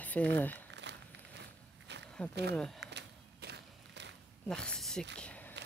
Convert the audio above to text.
Ça fait un peu narcissique.